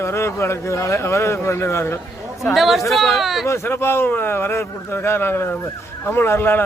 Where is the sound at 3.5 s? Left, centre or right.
Left.